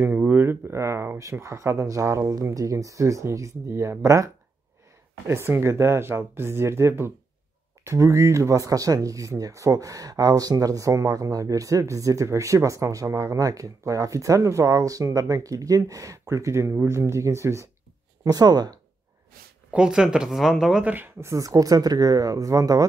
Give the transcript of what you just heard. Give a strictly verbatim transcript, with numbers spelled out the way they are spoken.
Өліп, в общем, қақадан жарылдым деген сөз негізінде, иә. Бірақ С Н Г да, жалпы біздерде бұл түбегейлі басқаша негізінде. Сол ағылшындарда сол мағына берсе, біздерде вообще басқаша мағына екен. Былай официально сол ағылшындардан келген, күлкіден өлдім деген сөз. Мысалы, колл-центр звондап жатыр, сіз колл-центрге звондап.